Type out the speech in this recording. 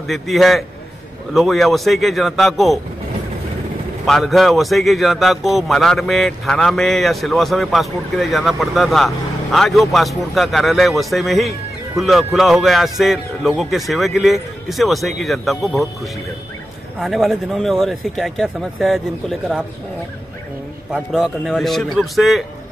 देती है। लोगों या वसई के जनता को, पालघर वसई की जनता को मलाड में, थाना में या सिलवासा में पासपोर्ट के लिए जाना पड़ता था। आज वो पासपोर्ट का कार्यालय वसई में ही खुला हो गया आज से लोगों के सेवा के लिए। इसे वसई की जनता को बहुत खुशी है। आने वाले दिनों में और ऐसी क्या क्या समस्या है जिनको लेकर आप पाठपुरावा करने वाले? निश्चित रूप से।